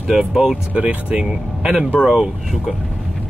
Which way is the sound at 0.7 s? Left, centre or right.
Right.